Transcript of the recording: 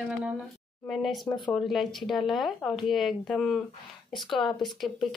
बनाना। मैंने इसमें 4 इलायची डाला है और ये एकदम इसको आप स्किप भी।